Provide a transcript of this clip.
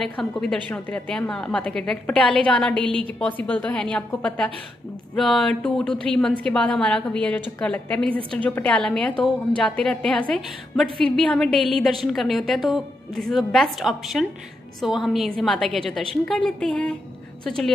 हमको भी दर्शन होते रहते हैं माता के। डायरेक्ट पटियाले जाना डेली की पॉसिबल तो है नहीं, आपको पता है। 2 to 3 months के बाद हमारा कभी जो चक्कर लगता है। मेरी सिस्टर जो पटियाला में है तो हम जाते रहते हैं ऐसे, बट फिर भी हमें डेली दर्शन करने होते हैं, तो this is the best option. So हम यहीं से माता के जो दर्शन कर लेते हैं। सो चलिए।